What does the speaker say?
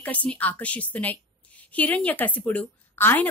ని ఆకర్షిస్తున్నాయి. హిరణ్యకశిపుడు ఆయన.